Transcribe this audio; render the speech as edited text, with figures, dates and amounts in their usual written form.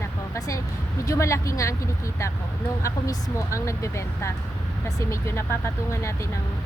Ako. Kasi medyo malaki nga ang kinikita ko nung ako mismo ang nagbebenta. Kasi medyo napapatungan natin ng